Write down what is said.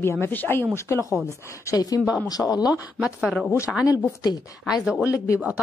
بيها، مفيش اي مشكلة خالص. شايفين بقى ما شاء الله، ما تفرقوش عن البفتيك. عايزه أقول لك بيبقى.